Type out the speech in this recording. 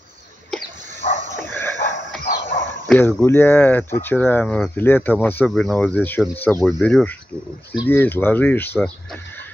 Пес гуляет вечерами, вот, летом особенно вот здесь что с собой берешь, сидишь, ложишься.